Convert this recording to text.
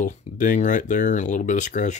Little ding right there and a little bit of scratch.